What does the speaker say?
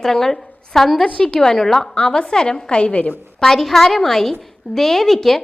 സന്ദർശിക്കുവാനുള്ള അവസരം കൈവരും. പരിഹാരമായി ദേവിക്ക്